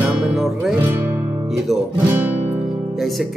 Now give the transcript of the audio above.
La menor, re y do. Y ahí se